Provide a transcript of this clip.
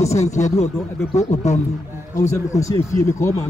Sɛ nka yɛde ɔdɔ ɛbɛbɔ ɔdɔ mu. Ɔhu sɛ mekɔhyɛ fie, mekɔɔ maame.